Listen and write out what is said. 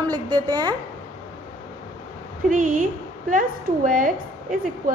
हम लिख देते हैं 3 plus 2x is equal.